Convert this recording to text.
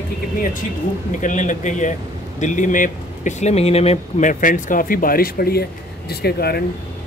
कि कितनी अच्छी धूप निकलने लग गई है दिल्ली में। पिछले महीने में मेरे फ्रेंड्स काफ़ी बारिश पड़ी है, जिसके कारण।